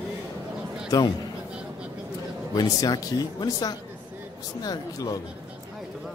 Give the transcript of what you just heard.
Então, vou iniciar aqui. Vou iniciar aqui logo.